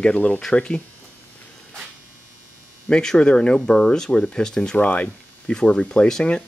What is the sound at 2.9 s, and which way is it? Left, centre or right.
Speech, centre.